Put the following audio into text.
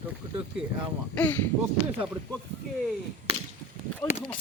டொக்கு டொக்கு. ஆமாம், கொக்கு சாப்பிடு, கொக்கு.